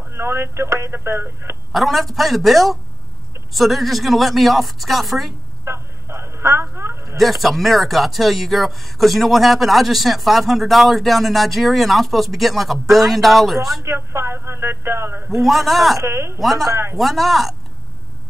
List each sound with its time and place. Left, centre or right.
0.1 s speech: right
1.7 s speech: centre
5.7 s telephone: right
7.4 s speech: centre
13.8 s speech: right
15.4 s speech: centre
16.0 s speech: right
16.3 s speech: centre